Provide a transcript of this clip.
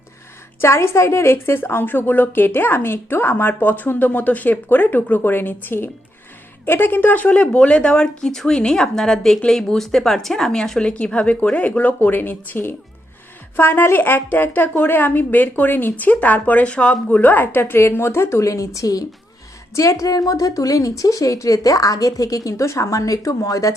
চারি সাইডের এক্সেস অংশগুলো কেটে আমি একটু আমার পছন্দ মতো শেপ করে টুকরো করে নিচ্ছি। এটা কিন্তু আসলে বলে দেওয়ার কিছুই নেই, আপনারা দেখলেই বুঝতে পারছেন আমি আসলে কিভাবে করে এগুলো করে নিচ্ছি। ফাইনালি একটা একটা করে আমি বের করে নিচ্ছি, তারপরে সবগুলো একটা ট্রের মধ্যে তুলে নিচ্ছি। যে ট্রের মধ্যে তুলে নিচ্ছি সেই ট্রেতে আগে থেকে কিন্তু সামান্য একটু ময়দা।